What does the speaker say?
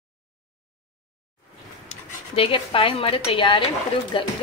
देखिए पाए हमारे तैयार हैं, पूरे गल।